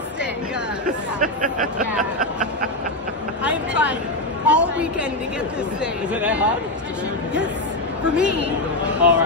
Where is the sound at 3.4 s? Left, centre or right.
Centre.